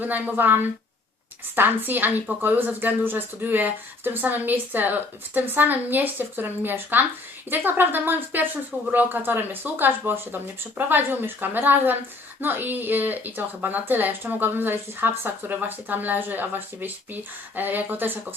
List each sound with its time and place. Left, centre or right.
0.0 s speech: right